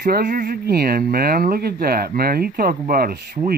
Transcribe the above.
Treasures again, man. Look at that, man. You talk about a sweet.